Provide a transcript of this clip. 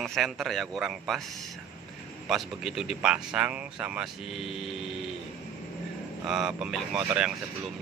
Center ya, kurang pas. Pas begitu dipasang sama si pemilik motor yang sebelumnya.